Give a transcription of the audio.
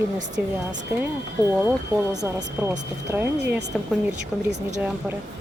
В'язки, поло. Поло зараз просто в тренді, з тим комірчиком різні джемпери.